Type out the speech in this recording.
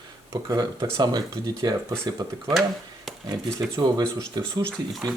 Так само, як при DTF, посипати клеєм. Після цього висушити в сушці і